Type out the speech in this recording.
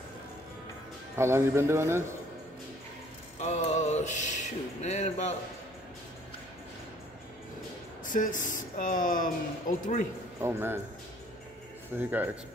How long you been doing this? Shoot, man, about since 03. Oh man. So you got